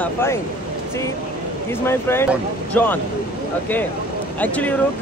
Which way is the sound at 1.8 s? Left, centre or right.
Centre.